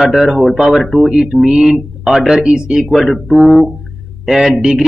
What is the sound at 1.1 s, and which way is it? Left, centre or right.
Speech, centre.